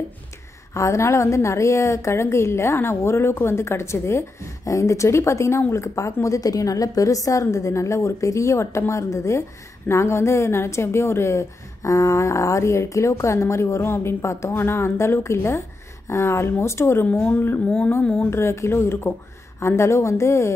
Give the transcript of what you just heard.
அதனால் வந்து நிறைய கிழங்கு இல்லை, ஆனால் ஓரளவுக்கு வந்து கிடச்சிது. இந்த செடி பார்த்திங்கன்னா உங்களுக்கு பார்க்கும்போதே தெரியும், நல்லா பெருசாக இருந்தது, நல்ல ஒரு பெரிய வட்டமாக இருந்தது. நாங்கள் வந்து நினச்சோம் எப்படியும் ஒரு 6-7 கிலோவுக்கு அந்த மாதிரி வரும் அப்படின்னு பார்த்தோம். ஆனால் அந்த அளவுக்கு இல்லை, ஆல்மோஸ்ட் ஒரு 3-3.5 கிலோ இருக்கும். அந்த அளவு வந்து.